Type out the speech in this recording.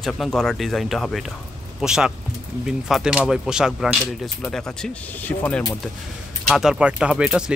আপনার গলার ডিজাইনটা হবে এটা। পোশাক বিন ফাতেমা বাই পোশাক ব্র্যান্ডের এই ড্রেসগুলো দেখাচ্ছি শিফনের মধ্যে। হাতার পার্টটা হবে এটা।